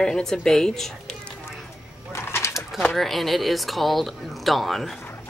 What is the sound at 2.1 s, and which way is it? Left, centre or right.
Bird, left.